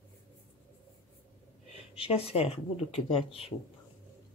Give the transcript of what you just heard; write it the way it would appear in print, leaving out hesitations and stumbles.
Сейчас я их буду кидать в суп.